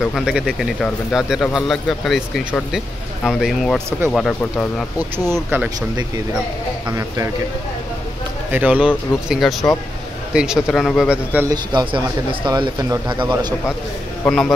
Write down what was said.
ওখান থেকে দেখে নিতে পারবেন। যার যেটা ভালো লাগবে আপনারা স্ক্রিনশট দিয়ে আমাদের ইমো হোয়াটসঅ্যাপে অর্ডার করতে পারবেন। আর প্রচুর কালেকশন দেখিয়ে দিলাম আমি আপনাদেরকে। এটা হলো রূপসিঙ্গার shop, 393/43, Gausia market, নিচতলা, elephant road, Dhaka 1205। Phone number.